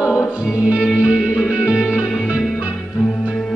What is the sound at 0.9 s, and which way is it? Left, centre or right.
Music, centre.